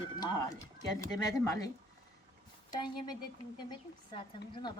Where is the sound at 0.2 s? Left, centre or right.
Centre.